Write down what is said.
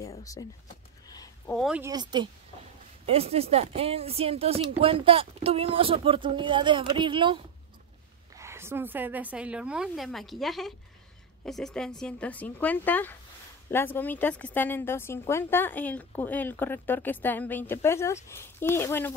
Docenas. Oye, este está en 150. Tuvimos oportunidad de abrirlo. Es un set de Sailor Moon de maquillaje. Este está en 150. Las gomitas que están en 2.50. El corrector que está en 20 pesos. Y bueno,